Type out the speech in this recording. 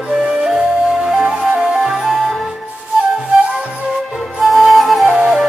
(no speech)